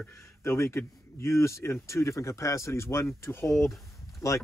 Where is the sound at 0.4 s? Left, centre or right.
Left.